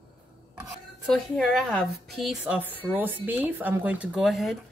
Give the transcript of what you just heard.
So here I have a piece of roast beef. I'm going to go ahead